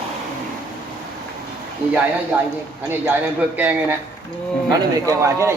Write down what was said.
นี่ใหญ่นะใหญ่จริงอันนี้ใหญ่ในอำเภอแกลงเลยนะ นี่ อันนี้ไม่ได้แกงว่าแค่ไหน